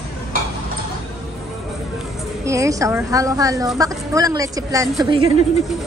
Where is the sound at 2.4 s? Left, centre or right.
Centre.